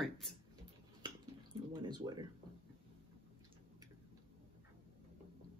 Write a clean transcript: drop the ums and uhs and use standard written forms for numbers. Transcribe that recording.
One is wetter.